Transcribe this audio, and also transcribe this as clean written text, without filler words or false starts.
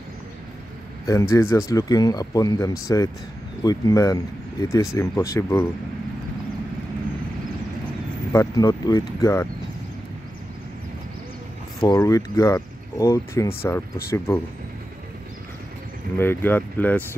And Jesus looking upon them said, "With man it is impossible, but not with God. For with God all things are possible." May God bless you.